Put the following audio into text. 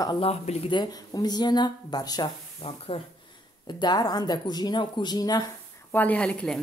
الله بالقدا ومزيانه برشا. Donc الدار عندها كوجينه وكوجينه وعليها الكلام.